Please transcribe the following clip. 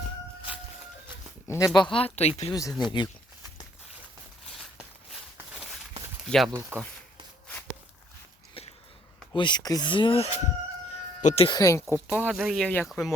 Небагато і плюс гнилі яблука. Ось кизил потихеньку падає, як ви